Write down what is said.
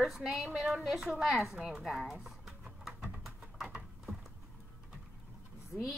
First name, middle initial, last name, guys. Z.